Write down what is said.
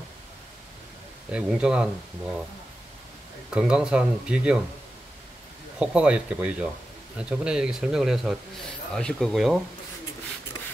예, 웅장한 뭐 금강산 비경 폭포가 이렇게 보이죠. 저번에 이렇게 설명을 해서 아실 거고요.